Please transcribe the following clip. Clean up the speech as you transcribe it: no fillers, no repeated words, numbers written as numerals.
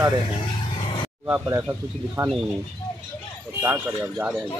जा रहे हैं पर ऐसा कुछ दिखा नहीं है, तो क्या करें, अब जा रहे हैं।